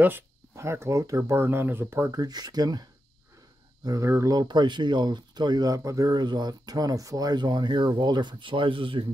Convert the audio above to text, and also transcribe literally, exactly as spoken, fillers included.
Best hackle out there, bar none, is a partridge skin. They're, they're a little pricey, I'll tell you that, but there is a ton of flies on here of all different sizes. You can